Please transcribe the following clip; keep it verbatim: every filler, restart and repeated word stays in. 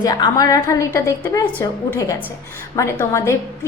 যে আমার আঠালিটা দেখতে পেয়েছো, উঠে গেছে, মানে তোমাদের।